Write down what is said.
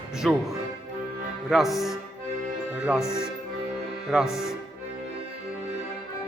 Brzuch. Raz, raz, raz.